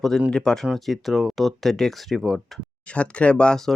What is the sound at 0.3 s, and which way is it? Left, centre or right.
Speech, centre.